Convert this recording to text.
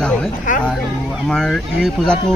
হয় আৰু আমাৰ এই পূজাটো।